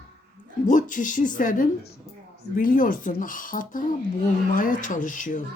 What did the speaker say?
Bu kişi senin biliyorsun hata bulmaya çalışıyor.